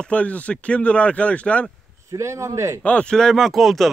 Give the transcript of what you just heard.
Komutanıcısı kimdir arkadaşlar? Süleyman Bey. Ha, Süleyman Komutanım.